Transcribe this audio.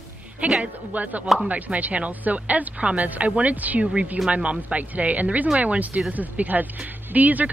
Hey guys, what's up? Welcome back to my channel. So as promised, I wanted to review my mom's bike today, and the reason why I wanted to do this is because these are